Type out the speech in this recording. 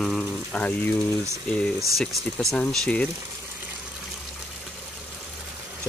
I use a 60% shade.